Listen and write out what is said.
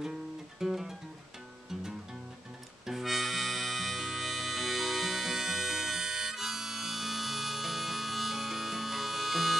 (no speech)